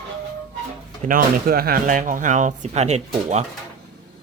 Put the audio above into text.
พี่น้อง นี่คืออาหารแลงของเฮา สิผัดเห็ดปวก